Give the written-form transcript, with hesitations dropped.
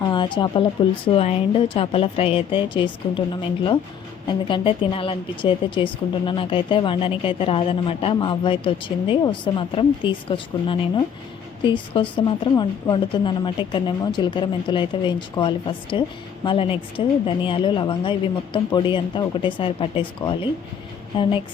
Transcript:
చేపల పులుసు అండ్ చేపల ఫ్రై అయితే చేసుకుంటున్నాం ఇంట్లో. ఎందుకంటే తినాలనిపించి అయితే చేసుకుంటున్నా. నాకైతే వండడానికి అయితే రాదనమాట. మా అవ్వ అయితే వచ్చింది, వస్తే మాత్రం తీసుకొచ్చుకున్నా నేను. తీసుకొస్తే మాత్రం వండుతుంది అనమాట. ఇక్కడనేమో జీలకర్ర మెంతులు అయితే వేయించుకోవాలి ఫస్ట్. మళ్ళీ నెక్స్ట్ ధనియాలు, లవంగా ఇవి మొత్తం పొడి అంతా ఒకటేసారి పట్టేసుకోవాలి. నెక్స్ట్.